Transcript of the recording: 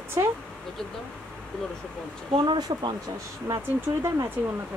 হচ্ছে এটার দাম 1550। 1550। ম্যাচিং চুড়িদার, ম্যাচিং ওড়না।